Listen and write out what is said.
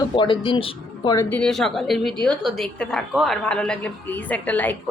পরের দিনের সকালের ভিডিও, তো দেখতে থাকো। আর ভালো লাগলে প্লিজ একটা লাইক।